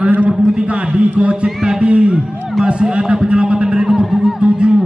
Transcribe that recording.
Oleh nomor punggung 3 dikocek tadi, masih ada penyelamatan dari nomor punggung 7.